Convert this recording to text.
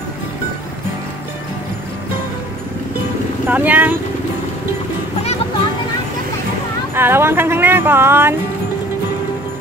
พร้อมยัง ระวังข้างหน้าก่อน